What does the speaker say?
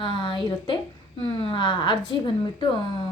ಇರುತ್ತೆ. ಅರ್ಜಿ ಬಂದುಬಿಟ್ಟು.